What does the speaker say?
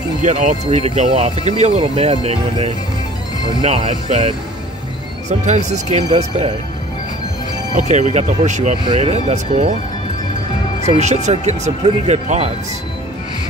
Can get all three to go off. It can be a little maddening when they are not, but sometimes this game does pay. Okay, we got the horseshoe upgraded. That's cool. So we should start getting some pretty good pots.